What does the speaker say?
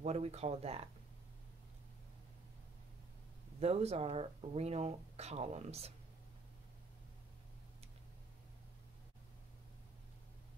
What do we call that? Those are renal columns.